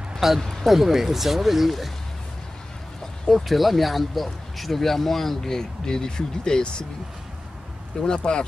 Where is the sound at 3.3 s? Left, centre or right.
Centre.